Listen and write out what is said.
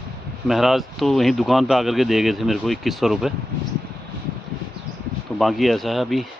महाराज तो वहीं दुकान पे आकर के दे गए थे मेरे को 2100 रुपये। तो बाकी ऐसा है अभी।